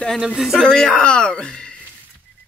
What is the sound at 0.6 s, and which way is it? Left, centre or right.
Speech, centre.